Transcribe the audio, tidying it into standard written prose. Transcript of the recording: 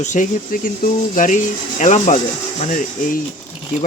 তো সেই ক্ষেত্রে কিন্তু গাড়ি অ্যালার্ম বাজে, মানে এই।